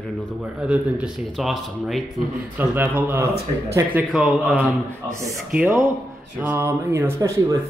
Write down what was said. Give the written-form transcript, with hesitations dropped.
I don't know the word other than to say it's awesome, right? The level of technical skill, you know, especially with